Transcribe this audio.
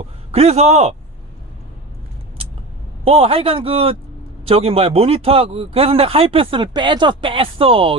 그래서 하여간 그 저기 뭐야 모니터하고, 그래서 내가 하이패스를 뺐어.